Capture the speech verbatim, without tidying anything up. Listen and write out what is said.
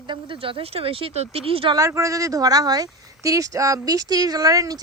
দাম কিন্তু যথেষ্ট বেশি। তো তিরিশ ডলার করে যদি ধরা হয়, তিরিশ বিশ তিরিশ ডলারের নিচে।